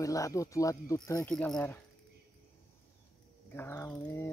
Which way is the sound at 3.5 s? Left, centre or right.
Centre.